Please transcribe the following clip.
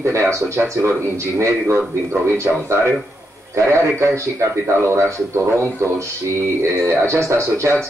Asociațiilor Inginerilor din provincia Ontario, care are ca și capitală orașul Toronto și această asociație.